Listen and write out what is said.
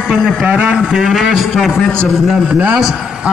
Penyebaran virus COVID-19.